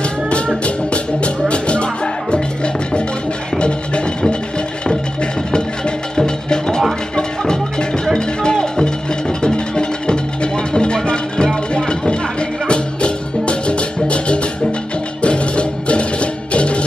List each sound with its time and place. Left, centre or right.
0.7 s music: left
5.5 s music: left
8.0 s music: left